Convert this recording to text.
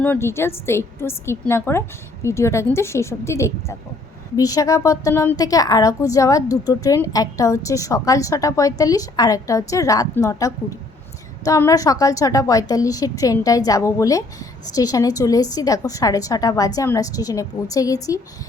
Details. তো একটু skip না করে ভিডিওটা কিন্তু শেষ অবধি দেখতে থাকো। বিশাখাপত্তনম থেকে আরাকু যাওয়ার দুটো ট্রেন, একটা হচ্ছে সকাল 6:45 আর একটা হচ্ছে রাত 9:20। তো আমরা সকাল 6:45-এর ট্রেনটায় যাব বলে স্টেশনে চলে এসেছি। দেখো 6:30 বাজে, আমরা স্টেশনে পৌঁছে গেছি।